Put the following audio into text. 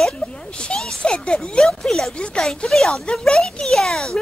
She said that Loopy Loops is going to be on the radio.